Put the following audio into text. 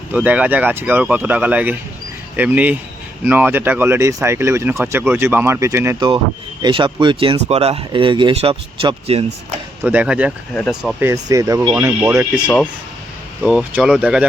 তো দেখা যাক আজকে আবার কত টাকা লাগে। এমনি 9,000 টাকা অলরেডি সাইকেলের পেছনে খরচা করেছি, বামার পেছনে। তো এইসব কিছু চেঞ্জ করা, এসব সব চেঞ্জ। তো দেখা যাক, একটা শপে এসছে, দেখো অনেক বড় একটি শপ। তো চলো দেখা যাক।